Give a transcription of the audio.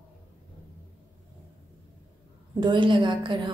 डोरी लगाकर हम।